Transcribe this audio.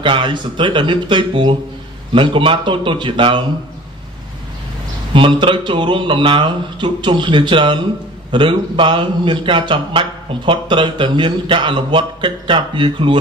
កាយស្ត្រីដែលមានផ្ទៃពោះនិងកុមារតូចៗជាដើមមិនត្រូវចូលរួមដំណើរជួបជុំគ្នាច្រើនឬបើមានការចាំបាច់បំផុតត្រូវតែមានការអនុវត្តកិច្ចការពារខ្លួន។